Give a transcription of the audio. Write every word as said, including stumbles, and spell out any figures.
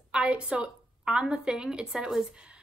I so on the thing, it said it was